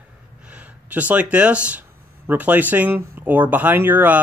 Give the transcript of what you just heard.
Just like this, replacing or behind your